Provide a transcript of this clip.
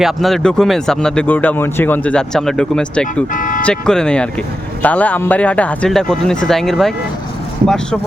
আপনাদের ডকুমেন্টস, আপনাদের গরুটা মুন্সিগঞ্জে যাচ্ছে, আমরা ডকুমেন্টসটা একটু চেক করে নেই আর কি। তাহলে আমবাড়িহাটে হাসিলটা কত নিচ্ছে জাহাঙ্গীর ভাই? 500।